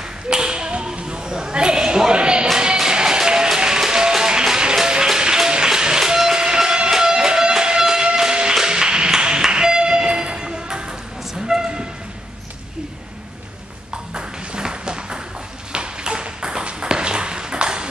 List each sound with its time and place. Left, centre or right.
0.3 s a sound: centre
2.8 s music: centre
11.4 s train: centre
14.1 s music: right
15.7 s ping: right